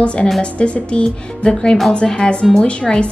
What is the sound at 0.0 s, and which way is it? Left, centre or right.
A woman's voice, left.